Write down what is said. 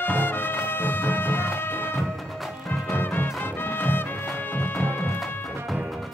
(no speech)